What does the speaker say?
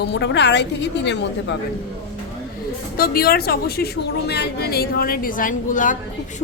মোটামুটি 2.5 থেকে 3-এর মধ্যে পাবেন। তো ভিউয়ার্স, অবশ্যই শোরুমে আসবেন, এই ধরনের ডিজাইনগুলো খুব।